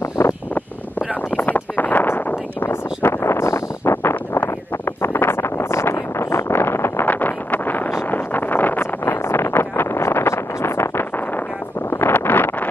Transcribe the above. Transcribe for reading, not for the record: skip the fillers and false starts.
Pronto, efetivamente tenho imensas saudades da praia da minha infância, desses tempos em que nós nos divertíamos imenso, brincávamos, depois as pessoas mesmo carregavam.